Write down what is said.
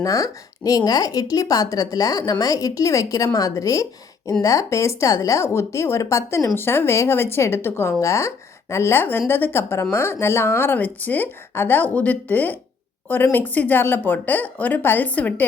நீங்கள் இட்லி பாத்திரத்தில் நம்ம இட்லி வைக்கிற மாதிரி இந்த பேஸ்ட்டை அதில் ஊற்றி ஒரு 10 நிமிஷம் வேக வச்சு எடுத்துக்கோங்க. நல்லா வெந்ததுக்கப்புறமா நல்லா ஆற வச்சு அதை உதுத்து ஒரு மிக்சி ஜாரில் போட்டு ஒரு பல்ஸ் விட்டு.